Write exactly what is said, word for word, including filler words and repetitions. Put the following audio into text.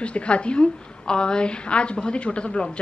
कुछ दिखाती हूँ। और आज बहुत ही छोटा सा ब्लॉग।